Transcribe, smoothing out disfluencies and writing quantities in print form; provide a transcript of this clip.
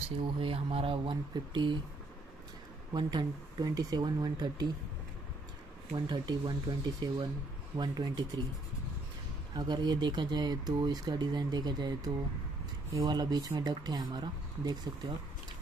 वो है हमारा 150, 127, 130, 130, 127, 123। अगर ये देखा जाए तो इसका डिज़ाइन देखा जाए तो ये वाला बीच में डक्ट है हमारा, देख सकते हो आप।